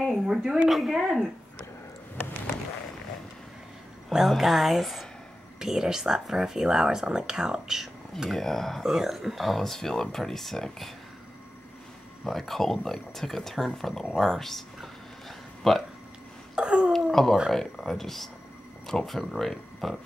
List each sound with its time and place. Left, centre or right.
0.1 s a sound: centre
0.7 s speech: centre
4.1 s speech: centre
8.3 s speech: centre
8.8 s speech: centre
12.3 s speech: centre
14.1 s a sound: centre
16.5 s a sound: right
17.1 s speech: centre